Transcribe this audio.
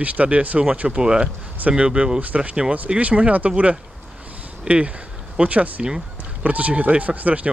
Když tady jsou Machopové, se mi objevují strašně moc, i když možná to bude i počasím, protože je tady fakt strašně.